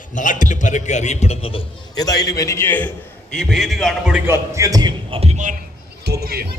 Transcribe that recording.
നാട്ടിൽ പരക്കെ അറിയപ്പെടുന്നത്. ഏതായാലും എനിക്ക് ഈ വേദി കാണുമ്പോഴേക്കും അത്യധികം അഭിമാനം തോന്നുകയാണ്.